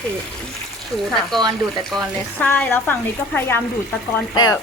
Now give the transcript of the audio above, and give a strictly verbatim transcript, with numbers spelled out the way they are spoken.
ถูตะกอนดูดตะกอนเลยค่ะ ใช่แล้วฝั่งนี้ก็พยายามดูดตะกอนออก แต่